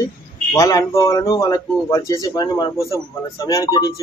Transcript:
వాళ్ళ అనుభవాలను, వాళ్ళు చేసే పనిని మన కోసం వాళ్ళ సమయాన్ని కేటాయించి.